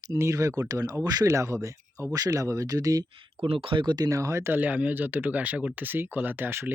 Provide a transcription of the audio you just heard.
নির্ভয় করতে পারেন। অবশ্যই লাভ হবে, অবশ্যই লাভ হবে। যদি কোনো ক্ষয়ক্ষতি না হয় তাহলে আমিও যতটুকু আশা করতেছি কলাতে আসলে।